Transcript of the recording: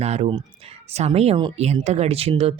సమయం ఎంత గడిచిందో.